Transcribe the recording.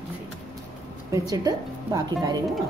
വെച്ചിട്ട് ബാക്കി കാര്യങ്ങൾ നോക്കാം.